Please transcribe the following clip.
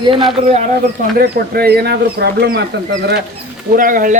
ಏನಾದರೂ ಯಾರಾದರೂ ತೊಂದರೆ ಕೊಟ್ಟರೆ, ಏನಾದರೂ ಪ್ರಾಬ್ಲಮ್ ಆತಂತಂದ್ರೆ ಊರಾಗ ಹಳ್ಳಿ.